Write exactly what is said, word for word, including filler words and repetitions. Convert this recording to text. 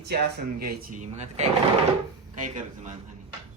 इच्छा असन घ्यायची, मग आता काय करायचं, काय करायचं माणसाने?